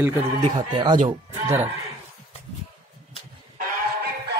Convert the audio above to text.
कर दिखाते हैं, आ जाओ इधर।